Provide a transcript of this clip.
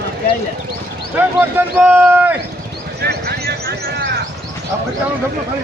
જય ગોરધનભાઈ. આ પચાસનું ડબલું.